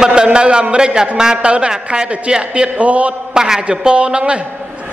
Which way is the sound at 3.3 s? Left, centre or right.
Centre.